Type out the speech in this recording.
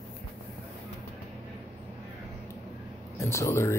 And so there